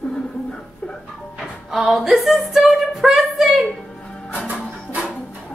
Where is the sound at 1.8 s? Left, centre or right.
Centre.